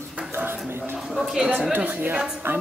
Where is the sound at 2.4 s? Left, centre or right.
Right.